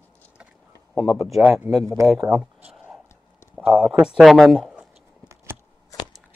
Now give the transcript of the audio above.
Holding up a giant mid in the background. Chris Tillman.